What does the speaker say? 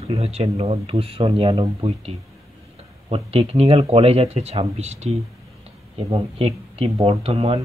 School হচ্ছে 299টি ও technical college আছে 26টি এবং একটি বর্ধমান।